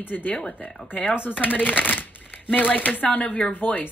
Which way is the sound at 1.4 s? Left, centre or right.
Left.